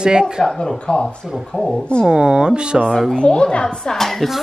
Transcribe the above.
Sick. Got little coughs, little colds. Oh, I'm sorry. It's cold outside, It's